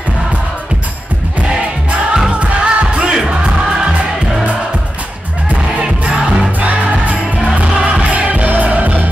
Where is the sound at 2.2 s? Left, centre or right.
Right.